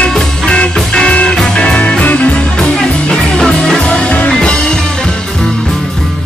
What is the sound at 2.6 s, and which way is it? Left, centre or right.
Music, centre.